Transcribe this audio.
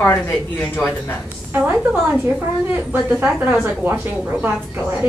Part of it you enjoyed the most? I like the volunteer part of it, but the fact that I was like watching robots go at